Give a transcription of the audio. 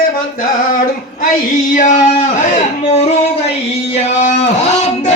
வந்தாடும் ஐயா முருகையா.